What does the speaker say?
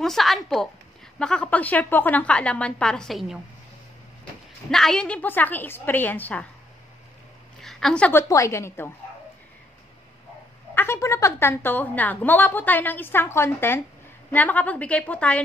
Kung saan po, makakapag-share po ako ng kaalaman para sa inyo. Na ayon din po sa aking eksperyensya. Ang sagot po ay ganito. Akin po napagtanto na gumawa po tayo ng isang content na makapagbigay po tayo.